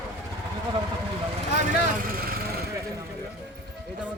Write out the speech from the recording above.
আপনার কথাবার্তা খুবই ভালো লাগে।